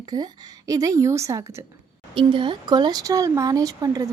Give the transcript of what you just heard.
இது யூஸ் ஆகுது. இங்கே கொலஸ்ட்ரால் மேனேஜ் பண்ணுறது.